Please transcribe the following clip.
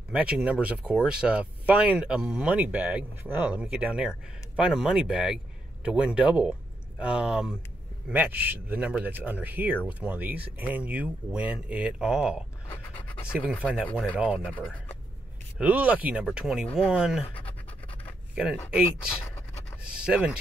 Matching numbers, of course. Find a money bag. Oh, let me get down there. Find a money bag to win double. Match the number that's under here with one of these, and you win it all. Let's see if we can find that win it all number. Lucky number 21. Got an 8, 17.